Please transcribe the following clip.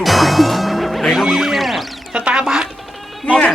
ในโลกนี้ สตาร์บัค เนี่ย